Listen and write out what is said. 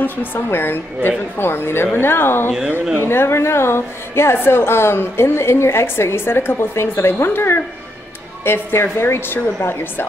From somewhere in different form. You never know. You never know. You never know. Yeah, so in your excerpt, you said a couple of things that I wonder if they're very true about yourself.